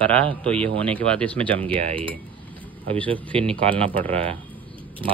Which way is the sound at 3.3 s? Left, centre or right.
Centre.